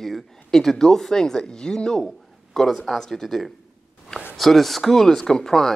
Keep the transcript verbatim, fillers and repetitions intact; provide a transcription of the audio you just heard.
You into those things that you know God has asked you to do. So the school is comprised.